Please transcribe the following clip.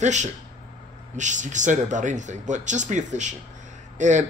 Efficient. You can say that about anything, but just be efficient. And